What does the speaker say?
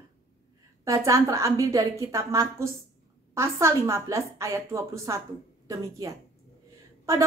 Bacaan terambil dari kitab Markus pasal 15 ayat 21. Demikian. Pada